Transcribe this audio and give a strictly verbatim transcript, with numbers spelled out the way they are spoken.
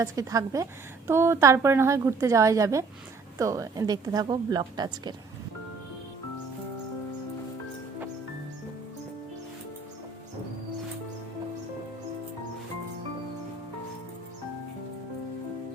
আজকে থাকবে, তো তারপরে না হয় ঘুরতে যাওয়াই যাবে। তো দেখতে থাকো ব্লগটা আজকের।